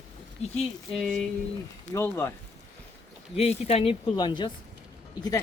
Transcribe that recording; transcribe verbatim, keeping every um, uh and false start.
İki e, yol var. Ya iki tane ip kullanacağız. İki tane.